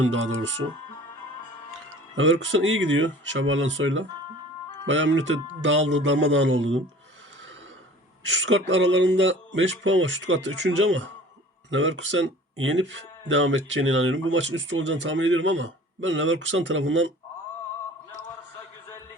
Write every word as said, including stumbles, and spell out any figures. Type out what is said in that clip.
Daha doğrusu. Leverkusen iyi gidiyor Xabi Alonso'yla. Bayern Münih'te dağıldı, darmadağın oldu dün. Stuttgart'la aralarında beş puan var. Stuttgart'ta üçüncü ama Leverkusen yenip devam edeceğine inanıyorum. Bu maçın üstü olacağını tahmin ediyorum ama ben Leverkusen tarafından.